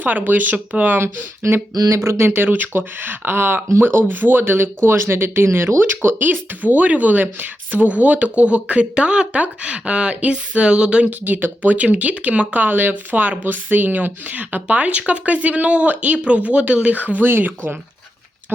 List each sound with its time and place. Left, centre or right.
0.0 s speech: right
1.7 s speech: right
2.0 s speech: right